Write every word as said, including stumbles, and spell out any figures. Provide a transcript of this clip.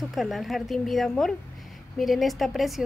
Su canal Jardín Vida Amor. Miren esta preciosa.